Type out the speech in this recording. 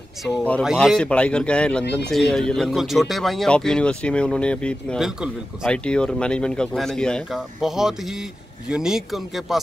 और बाहर से पढ़ाई करके आए लंदन से, ये लंदन छोटे भाई हैं, टॉप यूनिवर्सिटी में उन्होंने अभी बिल्कुल बिल्कुल IT और मैनेजमेंट का कोर्स किया है। का बहुत ही यूनिक उनके पास।